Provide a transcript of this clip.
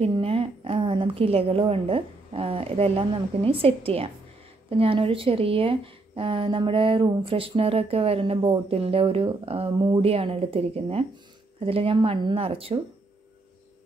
പിന്നെ നമുക്ക് ഇലകളും ഉണ്ട്. ഇതെല്ലാം നമുക്കിനി സെറ്റ് ചെയ്യാം. അപ്പം ഞാനൊരു ചെറിയ നമ്മുടെ റൂം ഫ്രഷ്നറൊക്കെ വരുന്ന ബോട്ടിലിന്റെ ഒരു മൂടിയാണ് എടുത്തിരിക്കുന്നത്. അതിൽ ഞാൻ മണ്ണ് നിറച്ചു.